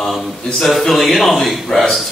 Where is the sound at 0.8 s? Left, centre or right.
Centre.